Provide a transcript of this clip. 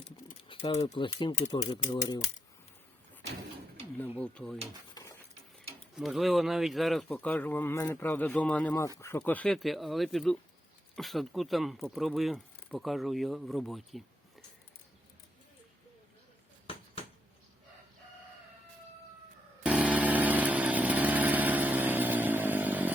Ставив пластинку, теж приварив на болтові. Можливо, навіть зараз покажу вам. У мене, правда, вдома нема що косити, але піду в садку там попробую, покажу його в роботі.